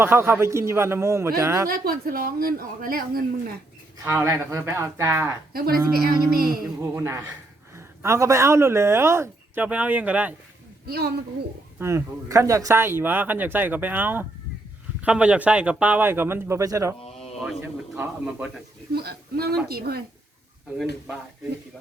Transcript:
เขาเข้าไปกินอยู่บ้านนาโมงบ่จ๊ะ เฮ้ยมึงเลิกควรสลองเงินออกแล้วแล้วเงินมึงน่ะ ข้าวแรกแต่เพิ่นไปเอาจ้า แล้วบ่ได้สิไปเอายะแม่ ยมพูนะ เอาก็ไปเอาโลดแหล้วเจ้าไปเอาเองก็ได้ อีออมมันก็หู คันอยากใส่วะคันอยากใส่ก็ไปเอาคันบ่อยากใส่ก็ป้าไว้ก็มันบ่ไปใช่ดอก โอ้เชี่ยมันเคาะเอามาบดน่ะ มึงเอาเงินกี่เพิ่น เอาเงินบาทเงินกี่บาท